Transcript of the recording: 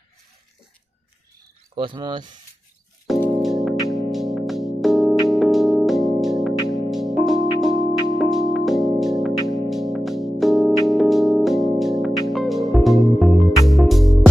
Cosmos.